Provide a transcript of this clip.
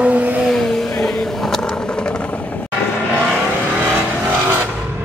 (no speech)